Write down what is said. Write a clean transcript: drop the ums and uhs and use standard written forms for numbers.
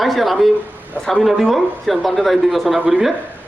Siyan ami sabi no dibong, siyan bhante dagi bibesona guribe.